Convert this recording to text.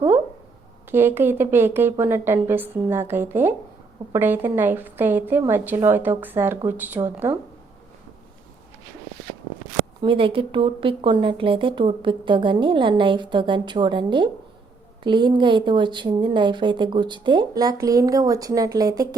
Cake అయితే bake అయిపోయినట్టు అనిపిస్తుంది నాకైతే. ఇప్పుడైతే నైఫ్తో అయితే మధ్యలో అయితే ఒకసారి గుచ్చి చూద్దాం. మీ దగ్గర టూత్ పిక్ ఉన్నట్లయితే టూత్ పిక్తో కానీ ఇలా నైఫ్తో కానీ చూడండి. క్లీన్గా అయితే వచ్చింది నైఫ్ అయితే గుచ్చితే. ఇలా క్లీన్గా వచ్చినట్లయితే.